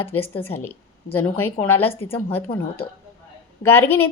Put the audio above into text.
व्यस्त झाले. जणू काही कोणालाच तिचं महत्त्व नव्हतं. गार्गीने.